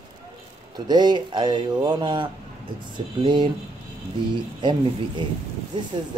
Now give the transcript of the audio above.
Today I wanna explain the MVA. This is